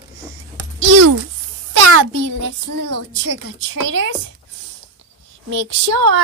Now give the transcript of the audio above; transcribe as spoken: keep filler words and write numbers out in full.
You fabulous little trick-or-treaters. Make sure.